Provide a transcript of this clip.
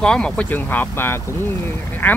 Có một cái trường hợp mà cũng ám.